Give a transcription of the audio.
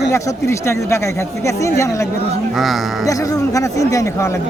130 টাকা টাকায় খাচ্ছে, চিনতে আনা লাগবে রসুন। হ্যাঁ। দেশের রসুন খানা চিনতে এনে খাওয়া লাগবে।